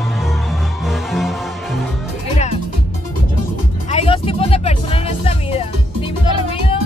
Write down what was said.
Mira, hay dos tipos de personas en esta vida. Team dormido.